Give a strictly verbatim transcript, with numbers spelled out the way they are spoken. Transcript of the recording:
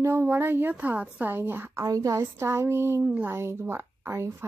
You know, what are your thoughts? Like, are you guys diving? Like, what are you